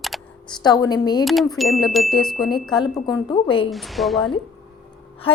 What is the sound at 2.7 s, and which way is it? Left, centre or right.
Speech, centre.